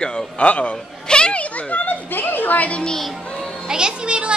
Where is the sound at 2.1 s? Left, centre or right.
Left.